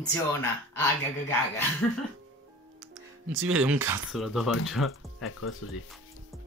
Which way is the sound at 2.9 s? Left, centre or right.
Right.